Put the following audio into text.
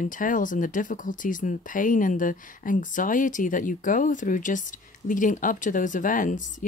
Entails and the difficulties and the pain and the anxiety that you go through just leading up to those events.